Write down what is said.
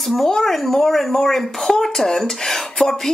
More and more and more important for people.